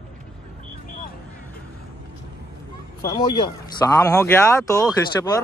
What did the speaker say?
शाम हो गया। शाम हो गया तो क्रिस्टोफर।